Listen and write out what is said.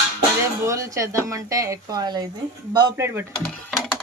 అదే బోర్లు చేద్దామంటే ఎక్కువ ఆయిల్ అయింది. బావ ప్లేట్ పెట్టు.